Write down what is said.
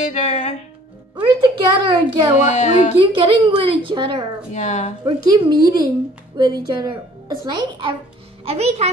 Later. We're together again. Yeah. We keep getting with each other. Yeah. We keep meeting with each other. It's like every time.